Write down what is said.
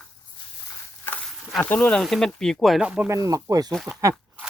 อ่ะ สรุปแล้วมันสิแม่นปีกล้วยเนาะ บ่แม่นหมากกล้วยสุก